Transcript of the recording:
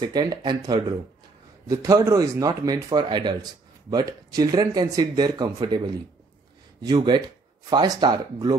Second and third row. The third row is not meant for adults, but children can sit there comfortably. You get 5-star global.